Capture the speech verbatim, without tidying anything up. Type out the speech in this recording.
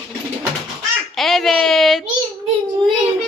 Evet.